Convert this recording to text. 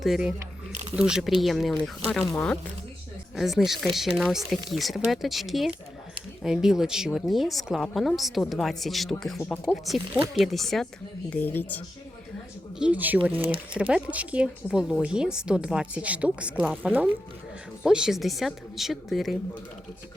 Дуже приємний у них аромат. Знижка ще на ось такі серветочки. Біло-чорні з клапаном, 120 штук їх в упаковці по 59. І чорні серветочки вологі, 120 штук з клапаном по 64.